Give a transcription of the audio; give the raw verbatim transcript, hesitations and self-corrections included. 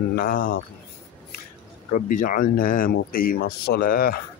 النار. رب اجعلنا مقيم الصلاة.